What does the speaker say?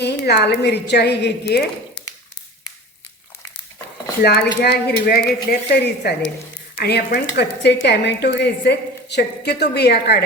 लाल मिरच्याही घेते. लाल घ्या, हिरव्या घेतल्या तरी चालेल. आणि आपण कच्चे टॅमॅटो घ्यायचे, शक्यतो बिया काढा.